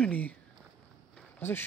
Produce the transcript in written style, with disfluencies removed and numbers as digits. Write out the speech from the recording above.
Uni. Az.